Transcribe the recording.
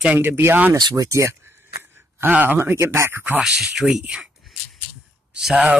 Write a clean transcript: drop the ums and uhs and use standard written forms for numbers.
thing, to be honest with you. Let me get back across the street. So,